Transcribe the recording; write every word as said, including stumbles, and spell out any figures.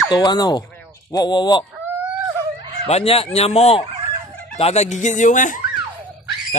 Tuan oh. Walk, walk, walk. Banyak nyamuk. Tak ada gigit you meh?